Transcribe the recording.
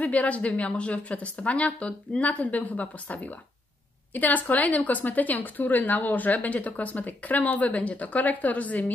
Wybierać, gdybym miała możliwość przetestowania, to na ten bym chyba postawiła. I teraz kolejnym kosmetykiem, który nałożę, będzie to kosmetyk kremowy, będzie to korektor z